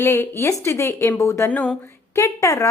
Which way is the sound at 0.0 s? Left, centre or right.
Left.